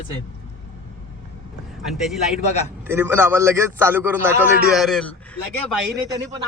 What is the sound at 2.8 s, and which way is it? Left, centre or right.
A man's voice, centre.